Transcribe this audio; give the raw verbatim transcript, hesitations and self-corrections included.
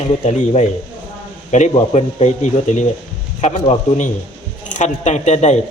ลอตเตอรี่ไว้ ก็เลยบอกเพิ่นไปนี่ลอตเตอรี่ไว้ครับมันออกตัวนี้ คันตั้งแต่ได้